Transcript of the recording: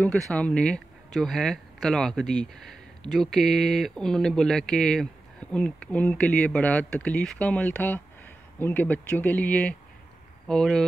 के सामने जो है तलाक दी, जो कि उन्होंने बोला कि उनके लिए बड़ा तकलीफ़ का अमल था उनके बच्चों के लिए। और।